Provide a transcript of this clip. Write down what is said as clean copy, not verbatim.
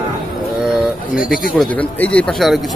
উনি বিক্রি করে দেবেন। এই যে এই পাশে আরো কিছু।